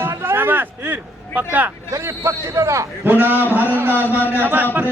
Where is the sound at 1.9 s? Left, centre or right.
Right.